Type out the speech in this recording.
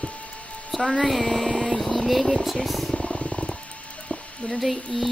Sonra hileye geçeceğiz. Burada da iyi.